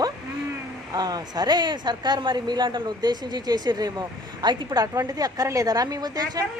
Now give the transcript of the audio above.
సరే, సర్కారు మరి మీలాంటి వాళ్ళని ఉద్దేశించి చేసిర్రేమో. అయితే ఇప్పుడు అటువంటిది అక్కరలేదనా మీ ఉద్దేశం?